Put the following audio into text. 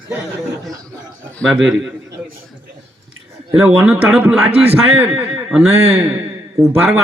બાબેરી. એટલે ઓને તડપ લાજી સાહેબ, અને કુંભાર.